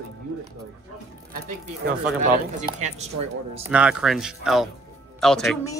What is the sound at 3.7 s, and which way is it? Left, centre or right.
Speech, centre.